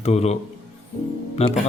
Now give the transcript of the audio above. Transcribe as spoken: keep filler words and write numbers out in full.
Turo. Napaka